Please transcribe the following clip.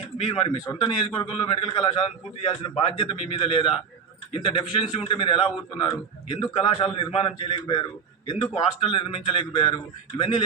మీరు మరి మీ సొంత నియోజకవర్గంలో మెడికల్ కళాశాలను పూర్తి చేయాల్సిన బాధ్యత మీ మీద లేదా? ఇంత డెఫిషియన్సీ ఉంటే మీరు ఎలా ఊరుకున్నారు? ఎందుకు కళాశాల నిర్మాణం చేయలేకపోయారు? ఎందుకు హాస్టల్ నిర్మించలేకపోయారు? ఇవన్నీ.